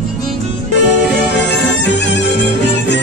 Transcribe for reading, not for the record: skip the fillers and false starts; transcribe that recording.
(no speech)